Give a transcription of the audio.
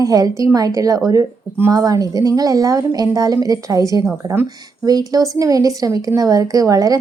ഹെൽത്തിയുമായിട്ടുള്ള ഒരു ഉപ്മാവാണിത്. നിങ്ങളെല്ലാവരും എന്തായാലും ഇത് ട്രൈ ചെയ്ത് നോക്കണം. വെയിറ്റ് ലോസിന് വേണ്ടി ശ്രമിക്കുന്നവർക്ക് വളരെ